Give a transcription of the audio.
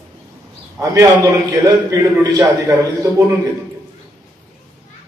आम्ही आंदोलन केलं, पीडब्ल्यूडीच्या अधिकाऱ्याला तिथं बोलून घेतलं.